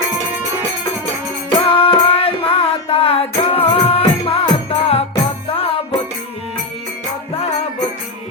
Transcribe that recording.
জয় মাতা, জয় মাতা পদ্মাবতী, পদ্মাবতী।